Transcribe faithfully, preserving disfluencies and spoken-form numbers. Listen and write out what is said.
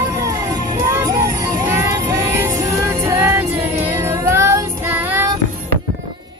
Turns it in a rose now.